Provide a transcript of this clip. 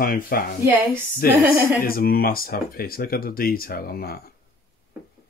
Fan. Yes. This is a must-have piece. Look at the detail on that.